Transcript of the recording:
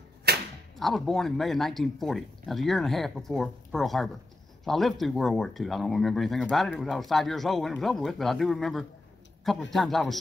I was born in May of 1940. That was a year and a half before Pearl Harbor. So I lived through World War II. I don't remember anything about it. I was 5 years old when it was over with, but I do remember a couple of times I was